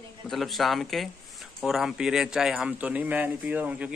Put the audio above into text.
मतलब शाम के, और हम पी रहे हैं चाय। हम तो नहीं, मैं नहीं पी रहा हूँ क्योंकि।